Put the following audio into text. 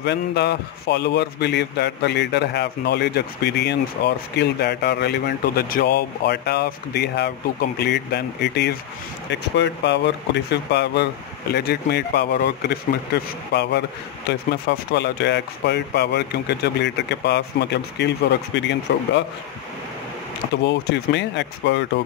When the followers believe that the leader have knowledge, experience or skill that are relevant to the job or task they have to complete, then it is expert power, coercive power, legitimate power और charismatic power. तो इसमें first वाला जो है expert power, क्योंकि जब leader के पास मतलब स्किल्स और एक्सपीरियंस होगा तो वो उस चीज़ में एक्सपर्ट होगा।